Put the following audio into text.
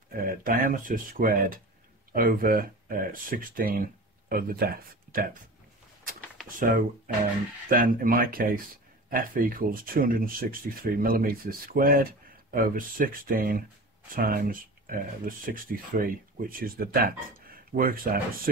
diameter squared over 16 of the depth. So then in my case, F equals 263 millimeters squared over 16 times the 63, which is the depth, works out as